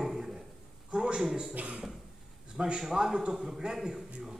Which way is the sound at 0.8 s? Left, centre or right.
Right.